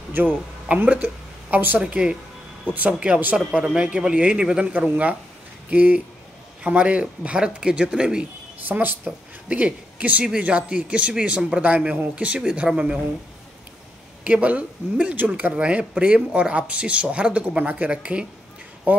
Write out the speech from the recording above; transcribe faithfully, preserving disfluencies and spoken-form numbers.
जो अमृत अवसर के उत्सव के अवसर पर मैं केवल यही निवेदन करूंगा कि हमारे भारत के जितने भी समस्त, देखिए किसी भी जाति, किसी भी संप्रदाय में हो, किसी भी धर्म में हो, केवल मिलजुल कर रहें, प्रेम और आपसी सौहार्द को बना के रखें। और।